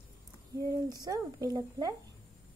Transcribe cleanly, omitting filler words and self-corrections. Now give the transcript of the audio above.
Here also we'll apply.